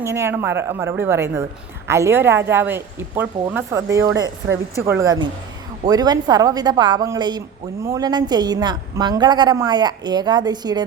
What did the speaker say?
ഇങ്ങനെയാണ് മറുപടി പറയുന്നത്. അല്ലയോ രാജാവേ, ഇപ്പോൾ പൂർണ്ണ ശ്രദ്ധയോടെ ശ്രവിച്ചു കൊള്ളുക നീ. ഒരുവൻ സർവ്വവിധ പാപങ്ങളെയും ഉന്മൂലനം ചെയ്യുന്ന മംഗളകരമായ ഏകാദശിയുടെ